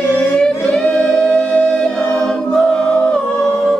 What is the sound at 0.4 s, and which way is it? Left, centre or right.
Singing, left.